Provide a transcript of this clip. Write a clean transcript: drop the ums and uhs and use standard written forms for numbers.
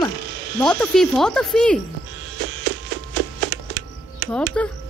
Volta, fi, volta, fi. Volta.